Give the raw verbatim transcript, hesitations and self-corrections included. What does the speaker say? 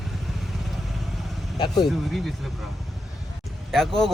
ಯಾಕೋ ಉರಿ ಬಿಸಿಲು ಬ್ರೋ. ಯಾಕೋ.